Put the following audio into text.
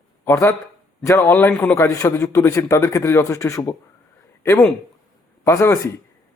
অর্থাৎ যারা অনলাইন কোনো কাজের সাথে যুক্ত রয়েছেন তাদের ক্ষেত্রে যথেষ্ট শুভ। এবং পাশাপাশি